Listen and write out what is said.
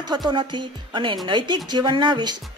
થતો નથી અને નૈતિક જીવનના.